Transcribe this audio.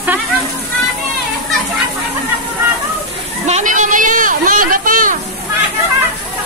Mami, mamaya! Maaga pa!